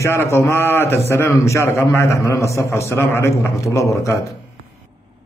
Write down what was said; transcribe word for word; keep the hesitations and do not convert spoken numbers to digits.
المشاركة وما تنسى لنا المشاركة، اما تعمل لنا الصفحة. والسلام عليكم ورحمة الله وبركاته.